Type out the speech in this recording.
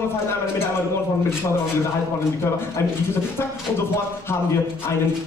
Falten, einmal in der Mitte, einmal die Ohren von mit die Schnauze, einmal die Hals, vorne die Körper, einmal die Füße, zack, und sofort haben wir einen.